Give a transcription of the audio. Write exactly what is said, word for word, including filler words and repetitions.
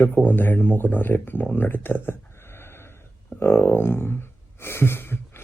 ಒಂದು ಹೆಣ್ಮಗುನ ರೇಪ್ ನಡೀತಾ ಇದೆ. ಆಮ್,